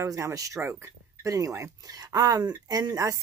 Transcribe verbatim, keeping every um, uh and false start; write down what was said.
I was gonna have a stroke. But anyway, um, and I